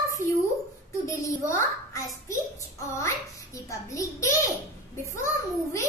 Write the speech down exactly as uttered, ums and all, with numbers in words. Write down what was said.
Of you to deliver a speech on Republic Day. Before moving